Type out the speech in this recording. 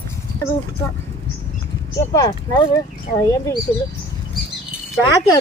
அது விட்டுட்டோம். எப்பா நவுரு, அவ ஏந்திரிக்க சொல்லு. ஜாக்கி.